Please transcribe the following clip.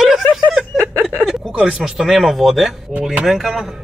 Kukali smo što nema vode u limenkama.